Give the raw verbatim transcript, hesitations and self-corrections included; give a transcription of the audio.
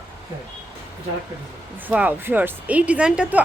হ্যাঁ, এটা আরেকটা design. Wow viewers, এই ডিজাইনটা তো।